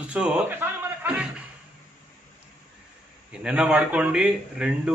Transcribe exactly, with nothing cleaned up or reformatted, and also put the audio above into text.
So ఎన్నైనా వాడుకోండి, రెండు.